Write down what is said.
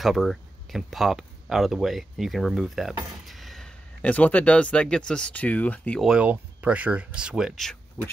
Cover can pop out of the way. You can remove that. And so what that does, that gets us to the oil pressure switch, which